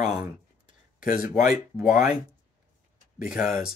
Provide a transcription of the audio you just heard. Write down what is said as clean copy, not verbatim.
Wrong. Because why? Because